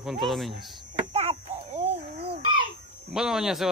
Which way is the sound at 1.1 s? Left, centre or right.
Right.